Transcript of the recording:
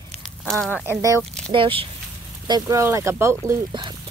And they grow like a boat loop.